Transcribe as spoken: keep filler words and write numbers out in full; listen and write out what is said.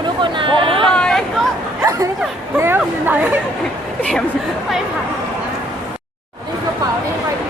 ทุกคนนะ เร็วอยู่ไหน ไปค่ะ นี่กระเป๋านี่ไป.